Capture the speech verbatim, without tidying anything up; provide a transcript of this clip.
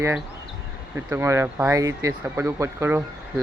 તમારા ભાઈ રીતે સપોર્ટ ઉપર કરો.